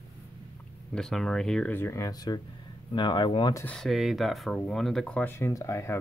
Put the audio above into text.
This number right here is your answer. Now I want to say that for one of the questions I have